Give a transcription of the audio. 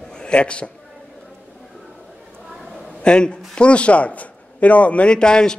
Action. And Purusarth. You know, many times